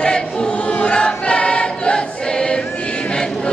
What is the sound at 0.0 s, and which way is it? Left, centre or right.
Choir, left.